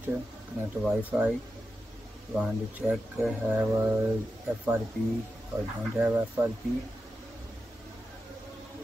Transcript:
Connect Wi-Fi. Want to check have a FRP or don't have FRP.